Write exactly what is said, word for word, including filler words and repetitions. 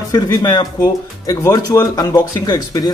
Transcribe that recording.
फिर भी मैं आपको एक वर्चुअल अनबॉक्सिंग का एक्सपीरियंस।